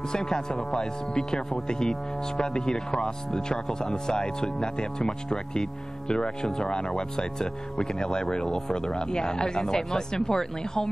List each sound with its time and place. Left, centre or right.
0.1 s speech: centre
0.6 s speech: centre
1.1 s speech: centre